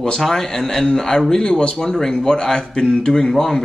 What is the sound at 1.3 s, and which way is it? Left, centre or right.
A man's voice, left.